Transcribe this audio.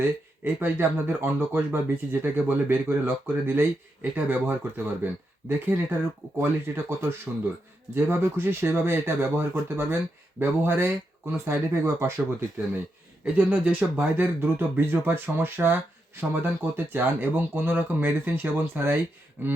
এই পাশ দিয়ে আপনাদের অন্ডকোষ বা বিচি যেটাকে বলে বের করে লক করে দিলেই এটা ব্যবহার করতে পারবেন। দেখেন এটার কোয়ালিটিটা কত সুন্দর, যেভাবে খুশি সেভাবে এটা ব্যবহার করতে পারবেন। ব্যবহারে কোনো সাইড এফেক্ট বা পার্শ্ব প্রতিক্রিয়া নেই। এই জন্য যেসব ভাইদের দ্রুত বীর্যপাত সমস্যা সমাধান করতে চান এবং কোনো রকম মেডিসিন সেবন ছাড়াই।